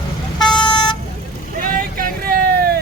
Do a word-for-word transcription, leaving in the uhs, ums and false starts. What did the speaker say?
Jai Congress.